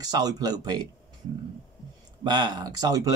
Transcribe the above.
ខ្សោយផ្លូវភេទ បាទ ខ្សោយផ្លូវ។